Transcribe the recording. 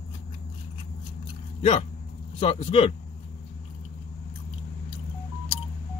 Yeah, so it's good.